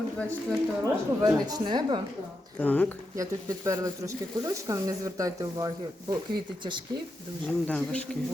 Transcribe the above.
24 року, велич неба. Так. Я тут підперла трошки кульочком, не звертайте уваги, бо квіти тяжкі дуже. Ну, да, важкі.